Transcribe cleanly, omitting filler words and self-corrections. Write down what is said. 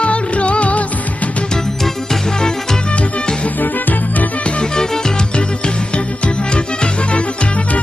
Мороз.